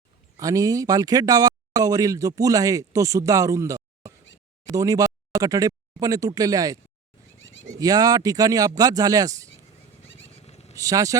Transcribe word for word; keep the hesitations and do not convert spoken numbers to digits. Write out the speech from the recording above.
आणि पालखेड डावावरील जो पूल आहे तो सुद्धा अरुंद, दोन्ही बाजू कठडेपणे तुटलेले आहेत. या ठिकाणी अपघात झाल्यास शासन.